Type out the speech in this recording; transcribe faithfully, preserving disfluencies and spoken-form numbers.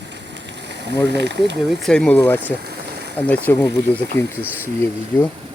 Можна йти, дивитися і милуватися. А на цьому буду закінчити своє відео.